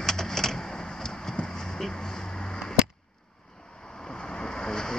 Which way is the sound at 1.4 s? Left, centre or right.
Left.